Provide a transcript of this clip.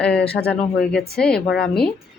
সাজানো হয়ে গেছে। এবার আমি